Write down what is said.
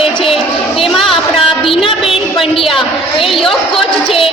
છે. તેમાં આપણા બીનાબેન પંડ્યા એ યોગ કોચ છે.